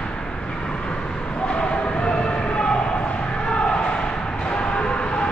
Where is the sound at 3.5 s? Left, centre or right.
Left.